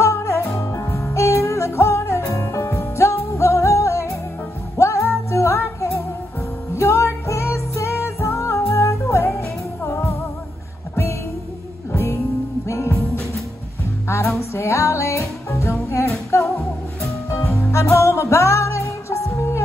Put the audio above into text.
Corner, in the corner, don't go nowhere. What do I care? Your kisses are worth waiting for. Believe me, I don't stay out late, don't care to go. I'm home about 8, just me.